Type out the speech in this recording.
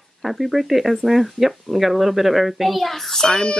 Happy birthday, Esme. Yep, we got a little bit of everything. I'm